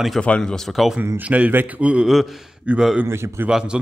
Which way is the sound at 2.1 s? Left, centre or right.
Centre.